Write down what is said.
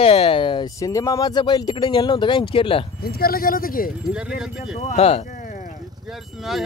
शिंदे मामाचं बैल तिकडे नेलं नव्हतं का हिंचकेरला? हिंचकरला गेलो होतो की. हा.